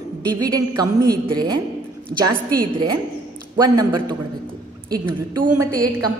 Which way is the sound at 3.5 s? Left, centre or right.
Centre.